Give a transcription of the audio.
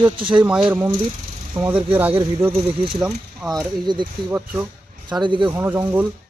হচ্ছে সেই মায়ের মন্দির, তোমাদেরকে এর আগের ভিডিওতে দেখিয়েছিলাম। আর এই যে দেখতেই পাচ্ছ চারিদিকে ঘন জঙ্গল।